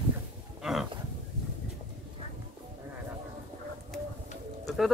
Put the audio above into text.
Từ từ.